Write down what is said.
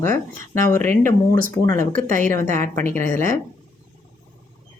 நான் ஒரு 2-3 ஸ்பூன் அளவுக்கு தயிரை வந்து ஆட் பண்ணிக்கிறேன் இதில்.